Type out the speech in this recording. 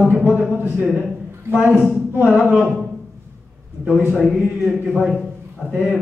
O que pode acontecer, né? Mas não é ladrão. Então isso aí que vai até.